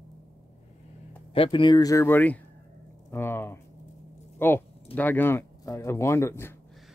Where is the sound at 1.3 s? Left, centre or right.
Left.